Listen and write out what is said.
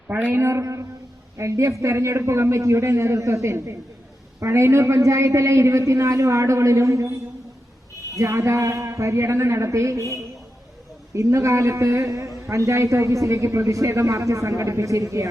Pazhayannur LDF തെരഞ്ഞെടുപ്പ് കമ്മിറ്റിയുടെ നേതൃത്വത്തിൽ പഴയന്നൂർ പഞ്ചായത്തിലെ 24 വാർഡുകളിലും ജാഥ പര്യടനം നടത്തി. ഇന്ന് കാലത്ത് പഞ്ചായത്ത് ഓഫീസിലേക്ക് പ്രതിഷേധ മാർച്ച് സംഘടിപ്പിച്ചിരിക്കുകയാണ്.